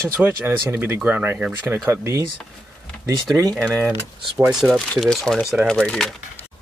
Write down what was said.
Switch, and it's going to be the ground right here. I'm just going to cut these three, and then splice it up to this harness that I have right here.